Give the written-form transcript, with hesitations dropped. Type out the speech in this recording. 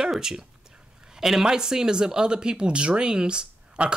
You. And it might seem as if other people's dreams are